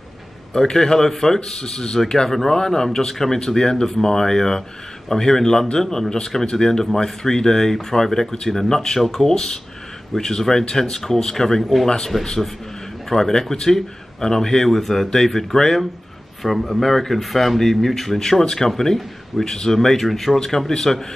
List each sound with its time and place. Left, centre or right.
0.5 s speech: centre
2.2 s speech: centre
2.5 s speech: centre
12.1 s a man's voice: centre
13.1 s speech: centre
14.7 s a man's voice: centre
16.4 s speech: centre
18.4 s speech: left
18.7 s speech: centre
19.4 s speech: left
19.7 s speech: centre